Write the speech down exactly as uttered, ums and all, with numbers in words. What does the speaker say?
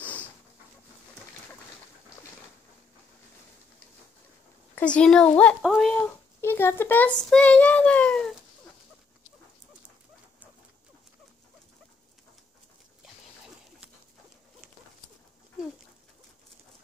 'Cause you know what, Oreo? You got the best thing ever!